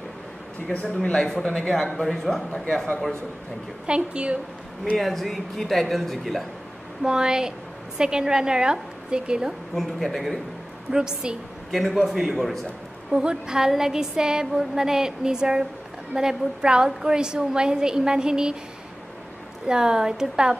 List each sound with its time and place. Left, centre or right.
0.7 s speech: centre
3.8 s a woman's voice: centre
4.9 s speech: centre
7.0 s a woman's voice: centre
9.8 s speech: centre
10.9 s a woman's voice: centre
11.7 s speech: centre
13.1 s a woman's voice: centre
19.7 s a woman's voice: centre